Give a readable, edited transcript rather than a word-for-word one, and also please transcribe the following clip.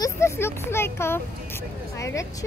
Does this looks like a pirate ship?